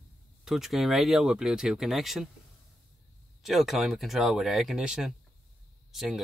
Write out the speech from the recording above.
Touchscreen radio with Bluetooth connection, dual climate control with air conditioning, single